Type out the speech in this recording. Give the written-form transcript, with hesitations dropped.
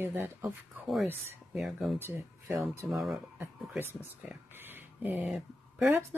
That of course we are going to film tomorrow at the Christmas fair. Perhaps.